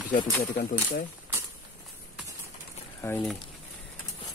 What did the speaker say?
Bisa dijadikan bonsai. Nah, ini.